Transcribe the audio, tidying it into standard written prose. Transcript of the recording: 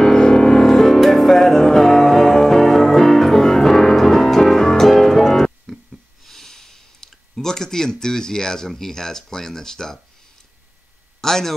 They fell in love. Look at the enthusiasm he has playing this stuff. I know.